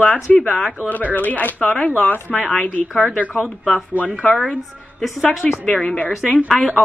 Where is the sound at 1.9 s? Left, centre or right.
Left.